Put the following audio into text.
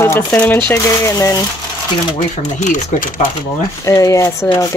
With the cinnamon sugar and then get them away from the heat as quick as possible. Yeah, so they don't get.